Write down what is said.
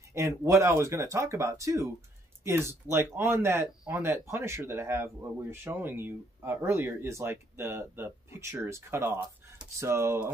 And what I was going to talk about too is like on that Punisher that I have, we were showing you earlier, is like the picture is cut off. So I